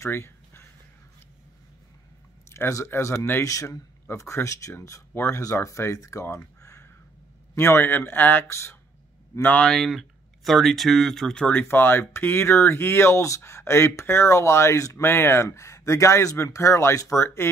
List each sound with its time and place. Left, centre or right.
0.0 s a sound: left
2.5 s a man's voice: left
6.3 s a sound: left
7.5 s speech: left
9.6 s speech: centre
11.4 s speech: left